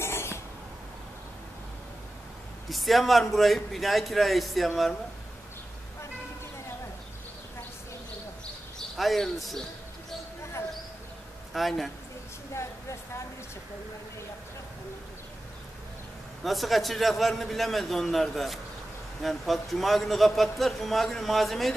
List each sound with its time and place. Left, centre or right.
0.0 s a sound: left
2.7 s a man's voice: centre
8.7 s speech: centre
11.5 s a man's voice: centre
16.4 s a man's voice: centre